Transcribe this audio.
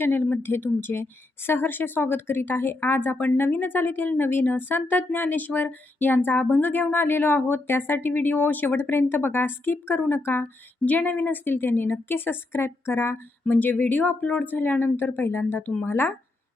चॅनेलमध्ये तुमचे सहर्ष स्वागत करीत आहे. आज आपण नवीन चालीतील नवीन संत ज्ञानेश्वर यांचा अभंग घेऊन आलेलो आहोत. त्यासाठी व्हिडिओ शेवटपर्यंत बघा, स्किप करू नका. जे नवीन असतील त्यांनी नक्की सबस्क्राईब करा, म्हणजे व्हिडिओ अपलोड झाल्यानंतर पहिल्यांदा तुम्हाला.